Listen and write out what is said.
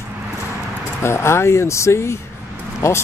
INC. Also.